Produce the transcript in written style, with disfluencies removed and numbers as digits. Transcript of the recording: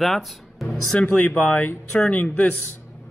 That simply by turning this